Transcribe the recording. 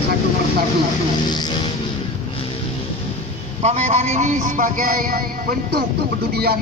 Satu persatu. Pameran ini sebagai bentuk kepedulian.